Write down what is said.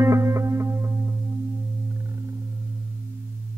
(no speech)